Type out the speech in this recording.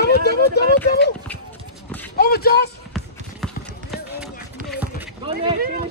Double, double, double, double. Over Josh. Go Nick, finish.